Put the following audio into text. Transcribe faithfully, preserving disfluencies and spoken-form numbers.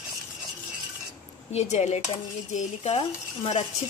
ये जेलेटन, ये जेलिका हमारा अच्छी।